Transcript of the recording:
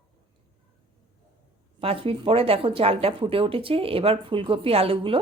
5 minute পরে দেখো চালটা ফুটে উঠেছে। এবার ফুলকপি আলুগুলো।